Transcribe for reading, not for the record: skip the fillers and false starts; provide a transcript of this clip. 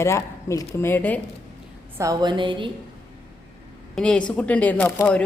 Milk made, സവനരി, പിന്നെ യേസുക്കുട്ടി ഉണ്ടായിരുന്നു. അപ്പോൾ ഒരു